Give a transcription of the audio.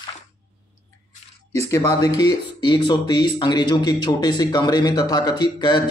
इसके बाद देखिए 123 अंग्रेजों के एक छोटे से कमरे में तथाकथित कैद।